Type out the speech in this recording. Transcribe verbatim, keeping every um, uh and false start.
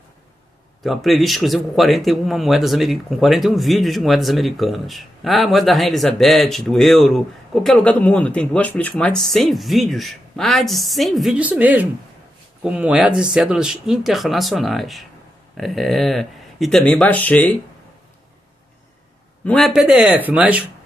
Tem uma playlist exclusiva com quarenta e uma moedas americanas, com quarenta e um vídeos de moedas americanas. Ah, moeda da Rainha Elizabeth, do euro, qualquer lugar do mundo. Tem duas playlists com mais de cem vídeos. Mais de cem vídeos, isso mesmo. Com moedas e cédulas internacionais. É. E também baixei. Não é P D F, mas